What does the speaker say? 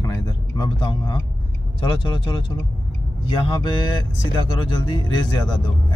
इधर मैं बताऊंगा। हाँ चलो चलो चलो चलो, यहाँ पे सीधा करो जल्दी, रेस ज़्यादा दो।